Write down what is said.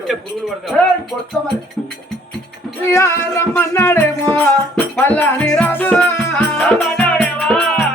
పురుగులు పడతాయి. ఏయ్, కొడతా మరి. ఇయ్యా రమ్మన్నాడేమో పల్లాని రాజు.